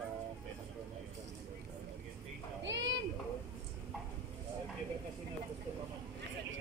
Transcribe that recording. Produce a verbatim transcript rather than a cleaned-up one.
Din!